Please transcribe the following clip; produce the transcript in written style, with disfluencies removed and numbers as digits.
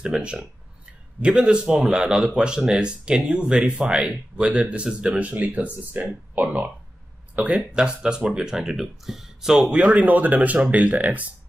Dimension. Given this formula, now the question is, can you verify whether this is dimensionally consistent or not? Okay, that's what we're trying to do. So we already know the dimension of delta x.